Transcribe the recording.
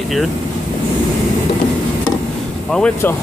Here. I went to